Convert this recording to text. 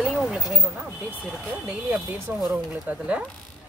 அதுலேயும் உங்களுக்கு வேணும்னா அப்டேட்ஸ் இருக்குது. டெய்லி அப்டேட்ஸும் வரும் உங்களுக்கு அதில்.